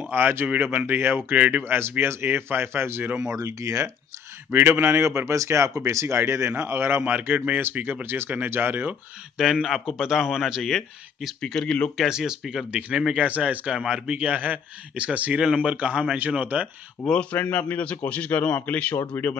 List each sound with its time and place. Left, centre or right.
0.0 s speech: right
1.3 s a man's voice: right
1.6 s speech: right
3.4 s speech: right
4.5 s speech: right
6.1 s speech: right
7.0 s speech: right
9.4 s a man's voice: centre
11.4 s speech: centre
12.0 s a man's voice: centre
13.2 s a man's voice: right
15.4 s a man's voice: centre
17.1 s a man's voice: left
18.9 s speech: left